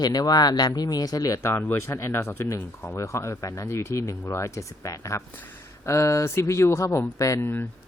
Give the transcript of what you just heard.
เห็นได้ว่าแรมที่มีให้ใช้เหลือตอนเวอร์ชัน Android 2.1 ของ Qualcomm L8 นั้นจะอยู่ที่ 178 นะครับCPU ครับผมเป็น